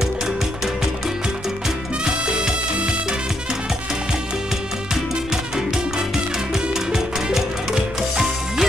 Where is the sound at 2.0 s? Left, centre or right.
Centre.